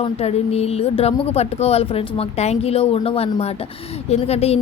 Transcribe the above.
ఉంటాడు నీళ్ళు. డ్రమ్ముకు పట్టుకోవాలి ఫ్రెండ్స్, మాకు ట్యాంకీలో ఉండవు అన్నమాట. ఎందుకంటే.